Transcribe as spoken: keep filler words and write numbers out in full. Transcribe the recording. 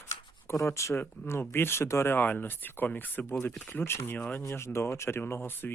Коротше, ну, більше до реальності комікси були підключені, аніж до чарівного світу.